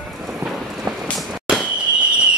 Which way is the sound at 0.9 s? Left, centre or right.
Right.